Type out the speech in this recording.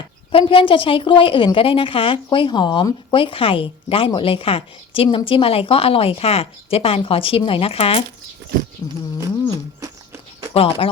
เพื่อนๆจะใช้กล้วยอื่นก็ได้นะคะ กล้วยหอม กล้วยไข่ได้หมดเลยค่ะ จิ้มน้ำจิ้มอะไรก็อร่อยค่ะ เจ๊ปานขอชิมหน่อยนะคะ กรอบอร่อย